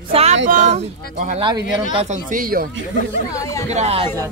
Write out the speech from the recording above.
Sapo. Ojalá viniera un calzoncillo. Gracias.